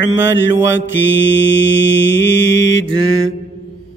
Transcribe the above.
الوكيل.